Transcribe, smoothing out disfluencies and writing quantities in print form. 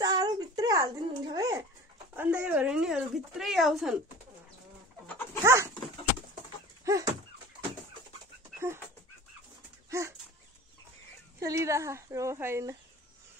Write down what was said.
तारो भित्रै हालिदिनुहुन्छ है, अन्त त्यही भएर यिनीहरू भित्रै आउँछन्। खेलिरह रोखाइन।